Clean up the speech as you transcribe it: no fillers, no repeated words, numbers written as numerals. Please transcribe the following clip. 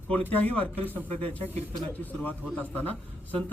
कोणत्याही वारकरी संप्रदायाच्या कीर्तनाची सुरुवात होत असताना संत.